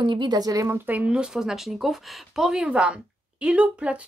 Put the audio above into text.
Nie widać, ale ja mam tutaj mnóstwo znaczników. Powiem Wam, ilu